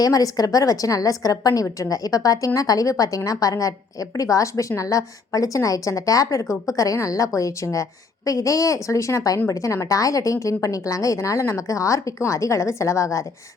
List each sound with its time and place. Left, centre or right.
0.0 s a woman's voice: left